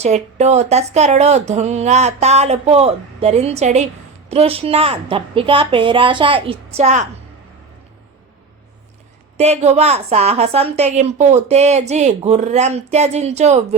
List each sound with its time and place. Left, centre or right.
0.0 s a woman's voice: right
9.4 s a woman's voice: centre